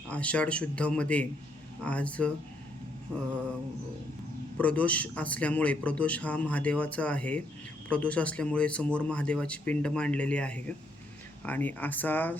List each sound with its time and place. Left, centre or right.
0.1 s a man's voice: centre
4.5 s a man's voice: centre